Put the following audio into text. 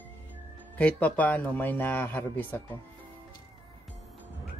Kahit papaano may na-harvest ako.